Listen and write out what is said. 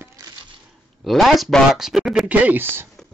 Last box, been a good case.